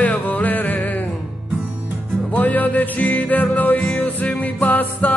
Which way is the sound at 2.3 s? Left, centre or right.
Left.